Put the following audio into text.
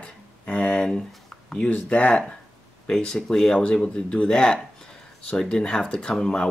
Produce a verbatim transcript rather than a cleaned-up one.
And use that. Basically, I was able to do that so it didn't have to come in my